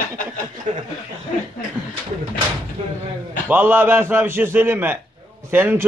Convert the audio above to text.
Vallahi ben sana bir şey söyleyeyim mi? Senin